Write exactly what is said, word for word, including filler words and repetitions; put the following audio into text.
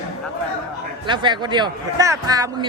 รักแฟนคนเดียว หน้าตามึง